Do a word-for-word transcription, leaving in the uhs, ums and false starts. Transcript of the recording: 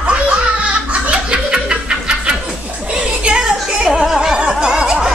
¿Qué lo que?